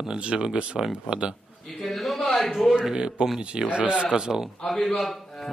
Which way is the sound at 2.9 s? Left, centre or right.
Right.